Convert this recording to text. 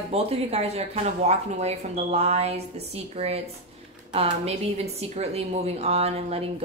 Both of you guys are kind of walking away from the lies, the secrets, maybe even secretly moving on and letting go.